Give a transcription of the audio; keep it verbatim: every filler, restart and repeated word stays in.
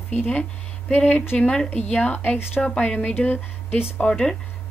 मुफीद है। फिर है ट्रिमर या extra pyramidal disorder.